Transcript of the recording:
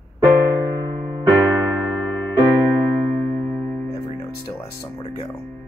Every note still has somewhere to go.